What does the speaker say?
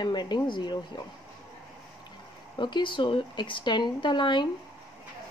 I'm adding 0 here. Okay, so extend the line.